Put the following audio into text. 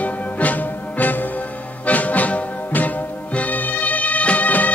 (no speech)